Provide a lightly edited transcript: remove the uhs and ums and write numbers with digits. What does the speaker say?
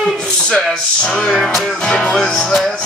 Session.